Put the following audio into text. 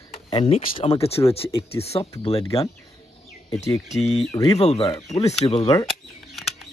And next আমার কাছে রয়েছে একটি সফট বুলেট গান। এটি একটি revolver, police revolver.